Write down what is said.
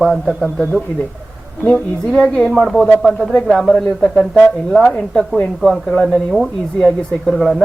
ಅಂತಕ್ಕಂಥದ್ದು ಇದೆ. ನೀವು ಈಸಿಲಿಯಾಗಿ ಏನು ಮಾಡ್ಬೋದಪ್ಪ ಅಂತಂದರೆ, ಗ್ರಾಮರಲ್ಲಿ ಇರ್ತಕ್ಕಂಥ ಎಲ್ಲ 8ಕ್ಕೂ 8 ಅಂಕಗಳನ್ನು ನೀವು ಈಸಿಯಾಗಿ ಸೆಕ್ಯೂರ್ಗಳನ್ನು.